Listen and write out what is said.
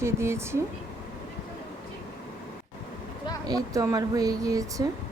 দিয়েছি। এই তো আমার হয়ে গিয়েছে।